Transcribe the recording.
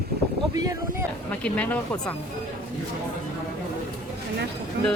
โอบิเยโรเนี่ยมากินแม็กแล้วก็กดสั่ง